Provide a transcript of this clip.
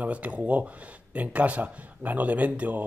Vez que jugó en casa ganó de 20 o